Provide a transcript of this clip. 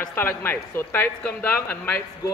Stalagmites. So tides come down and mites go